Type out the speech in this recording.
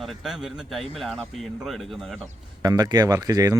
Return വരുന്ന ടൈമിലാണ് അപ്പോൾ ഈ ഇൻട്രോ എടുക്കുന്നത് കേട്ടോ. എന്തൊക്കെയാണ് വർക്ക് ചെയ്യുന്നത്?